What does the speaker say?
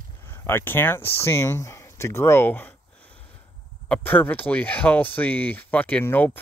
I can't seem to grow a perfectly healthy fucking no